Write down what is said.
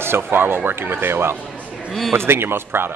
So far while working with AOL? What's the thing you're most proud of?